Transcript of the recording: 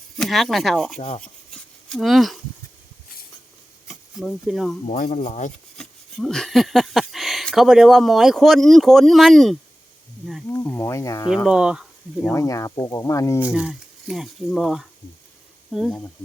มันหักนะเฒ่า จ้า เบิ่งพี่น้อง หมอยมันหลาย เขาบ่ได้ว่าหมอย ขน ขนมัน นั่น หมอยหญ้า เห็นบ่ พี่น้อง หมอยหญ้าโปกออกมานี่ นั่น นั่น เห็นบ่ หัวมัน